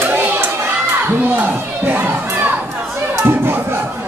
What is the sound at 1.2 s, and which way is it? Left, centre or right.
Speech, right.